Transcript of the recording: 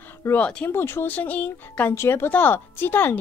若听不出声音，感觉不到鸡蛋。